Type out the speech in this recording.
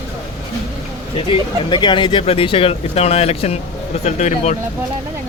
ചേച്ചി, എന്തൊക്കെയാണ് ചേച്ചി പ്രതീക്ഷകൾ ഇത്തവണ ഇലക്ഷൻ റിസൾട്ട് വരുമ്പോൾ?